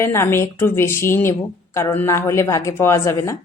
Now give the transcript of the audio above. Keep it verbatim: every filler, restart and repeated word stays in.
আমি একটু বেশিই নেব, কারণ না হলে ভাগে পাওয়া যাবে না।